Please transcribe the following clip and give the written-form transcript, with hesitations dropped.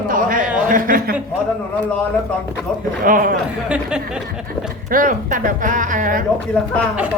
ต่อให้ พอถนนร้อนๆแล้วตอนรถอยู่ อ๋อ เออตัดแบบ ยกทีละข้าง.